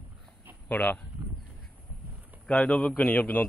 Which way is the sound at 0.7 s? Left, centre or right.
Left.